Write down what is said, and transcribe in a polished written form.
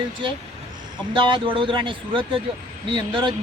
છે. અમદાવાદ, વડોદરા અને સુરત જ ની અંદર જ.